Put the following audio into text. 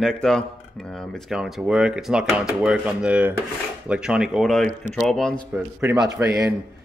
Connector. It's going to work. It's not going to work on the electronic auto control ones, but pretty much VN.